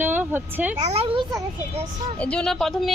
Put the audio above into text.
হচ্ছে এর জন্য প্রথমে।